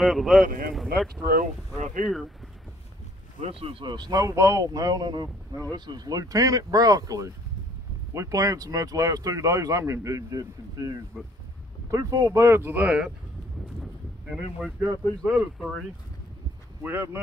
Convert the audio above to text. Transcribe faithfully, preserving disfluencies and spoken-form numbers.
Bed of that in. The next row right here, this is a snowball. No, no, no, no. This is Lieutenant Broccoli. We planted so much last two days, I'm even getting confused. But two full beds of that. And then we've got these other three. We have